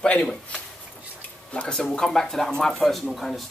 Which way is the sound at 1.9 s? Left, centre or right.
Centre.